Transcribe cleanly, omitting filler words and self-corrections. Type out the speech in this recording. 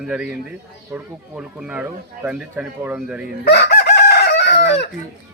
జరిగింది. కొడుకు కోలుకున్నాడు, తండ్రి చనిపోవడం జరిగింది. ఇలాంటి.